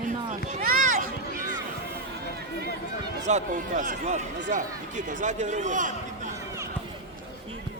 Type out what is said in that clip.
Назад повертайся, Злата, назад. Нікіта, ззаді гравець.